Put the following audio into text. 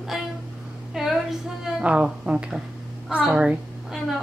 Oh, okay. Sorry. I know.